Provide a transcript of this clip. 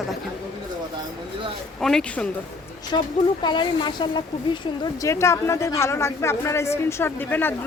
দেখেন, অনেক সুন্দর। সবগুলো কালারই মাশাআল্লাহ খুবই সুন্দর। যেটা আপনাদের ভালো লাগবে আপনারা স্ক্রিনশট দিবেন আর।